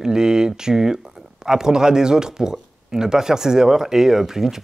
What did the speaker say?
Tu apprendras des autres pour ne pas faire ces erreurs et plus vite tu